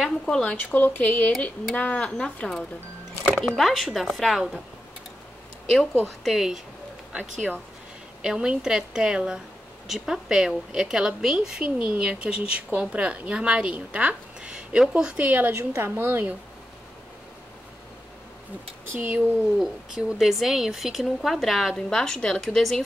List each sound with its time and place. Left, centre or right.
0.3 s a woman's voice: centre
0.7 s a woman's voice: left
3.3 s music: centre
3.5 s speech: centre
6.0 s speech: centre
7.1 s a woman's voice: centre
15.5 s a woman's voice: right
18.9 s speech: right
19.6 s a woman's voice: centre